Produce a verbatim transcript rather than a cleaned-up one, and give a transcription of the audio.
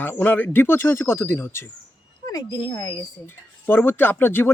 ওনার divorce হয়েছে কতদিন হচ্ছে? অনেক দিনই হয়ে গেছে। পরবর্তী আপনার জীবন।